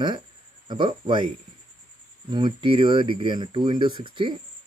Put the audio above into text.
അപ്പോൾ വൈ 120 ഡിഗ്രിയാണ്. 2 × 60.